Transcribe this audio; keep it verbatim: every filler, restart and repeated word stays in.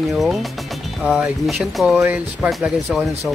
Yung uh, ignition coil, spark plug, and so on and so.